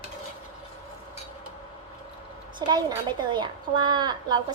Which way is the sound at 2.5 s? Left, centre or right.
Centre.